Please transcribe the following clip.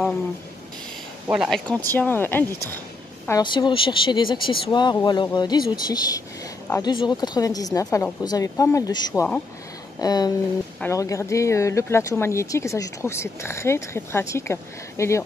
Voilà, elle contient 1 litre. Alors si vous recherchez des accessoires ou alors des outils à 2,99 €, alors vous avez pas mal de choix. Alors regardez le plateau magnétique, ça je trouve c'est très très pratique. Il est